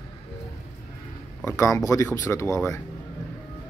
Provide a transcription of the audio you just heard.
और काम बहुत ही खूबसूरत हुआ हुआ है।